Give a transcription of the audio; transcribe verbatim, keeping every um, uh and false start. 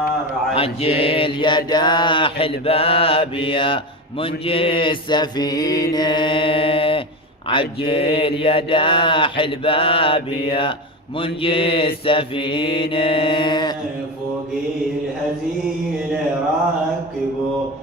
عجل يا داح الباب يا منجي السفينة، عجل يا داح الباب يا منجي السفينة. فوق الهزيل ركبوا.